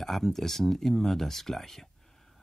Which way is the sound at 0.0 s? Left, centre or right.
Centre.